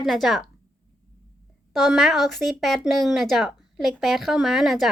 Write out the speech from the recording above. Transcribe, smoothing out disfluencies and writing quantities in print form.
นะเจ้า ต่อมาออก 481 นะเจ้า เลข 8 เข้ามานะเจ้า